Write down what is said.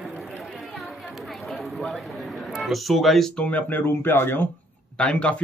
तो so guys, तो मैं अपने रूम पे आ गया हूँ। टाइम काफ़ी।